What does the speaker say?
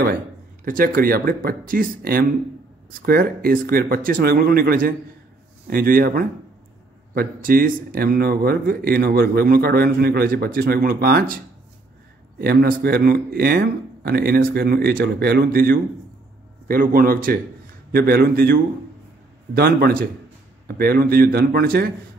કહેવાય. તો ચેક કરીએ આપણે, 25 એમ સ્ક્વેર એ સ્ક્વેર, 25 વર્ગમૂળ નીકળે છે? અહીં જોઈએ આપણે, 25 એમનો વર્ગ એનો વર્ગ, વર્ગમૂળ કાઢો, એનું શું નીકળે છે? 25 વર્ગમૂળ 5, એમના સ્ક્વેરનું એમ અને એના સ્ક્વેરનું એ. ચલો, પહેલું ત્રીજું, પહેલું પૂર્ણ વર્ગ છે. જો પહેલું ત્રીજું ધન પણ છે, પહેલું ત્રીજું ધન પણ છે.